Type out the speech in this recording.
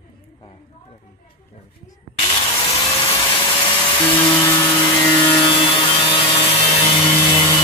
Tá, coloca aí.